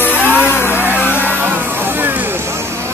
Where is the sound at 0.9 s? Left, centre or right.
Left.